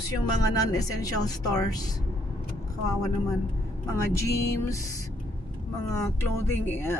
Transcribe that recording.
Yung mga non-essential stores. Kawawa naman. Mga gyms, mga clothing.